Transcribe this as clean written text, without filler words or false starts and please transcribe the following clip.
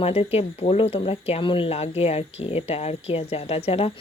আমাদেরকে বলো তোমরা কেমন লাগে আর কি এটা আর কি। আর যারা যারা।